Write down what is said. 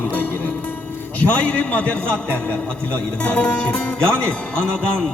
Da girer. Şairi maderzat derler Attila İlhan için. Yani anadan.